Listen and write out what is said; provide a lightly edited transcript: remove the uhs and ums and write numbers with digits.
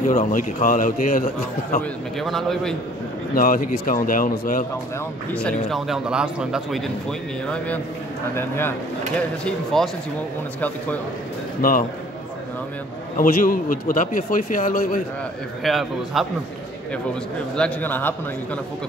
You don't like a call out there. No. Is McGivern at lightweight? No, I think he's going down as well. Going down. He said he was going down the last time. That's why he didn't fight me, you know what I mean? And then, yeah, has he even fought since he won his Celtic title? No. You know what I mean? And would that be a fight for you at lightweight? If it was happening. If it was actually going to happen and he was going to fucking